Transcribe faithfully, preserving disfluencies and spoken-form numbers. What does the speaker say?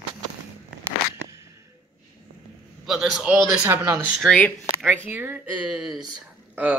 But this all this happened on the street. Right here is uh.